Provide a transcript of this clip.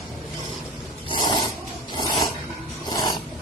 (no speech)